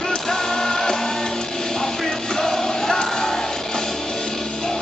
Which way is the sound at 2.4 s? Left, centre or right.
Centre.